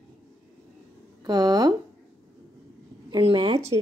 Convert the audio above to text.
Curve and match.